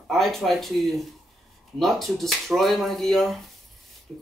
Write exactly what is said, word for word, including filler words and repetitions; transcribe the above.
I try to not to destroy my gear.